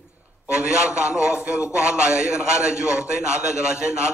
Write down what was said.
Odayaalka anagoo afkeedu ku hadlaya, iyagana qaar aa jooga, hortayna hadle, gadaashayna.